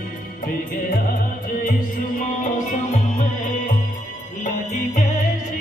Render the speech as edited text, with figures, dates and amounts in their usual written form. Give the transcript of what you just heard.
भीगे आज इस मौसम में लगी कैसी।